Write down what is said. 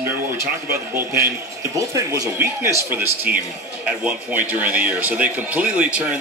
Where we talked about the bullpen. The bullpen was a weakness for this team at one point during the year, so they completely turned.